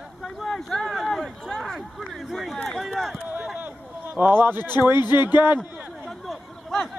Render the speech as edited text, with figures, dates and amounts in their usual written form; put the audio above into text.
Oh, lads, it's too easy again.